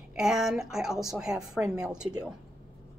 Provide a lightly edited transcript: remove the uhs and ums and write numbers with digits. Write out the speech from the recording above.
And I also have friend mail to do.